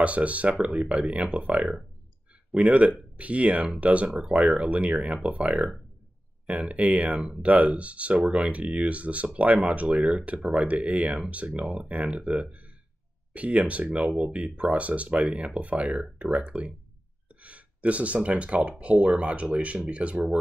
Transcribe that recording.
Processed separately by the amplifier. We know that PM doesn't require a linear amplifier and AM does, so we're going to use the supply modulator to provide the AM signal, and the PM signal will be processed by the amplifier directly. This is sometimes called polar modulation because we're